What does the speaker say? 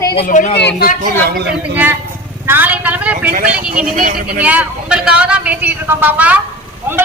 போடலன்னா அது வந்து தோல்வி அவங்களுக்கு. நாளை தலைமுறை பெண் பிள்ளைங்க இங்க நின்னுட்டு இருக்கீங்க, உங்களுக்காக தான் பேசிக்கிட்டு இருக்கோம் பாப்பா.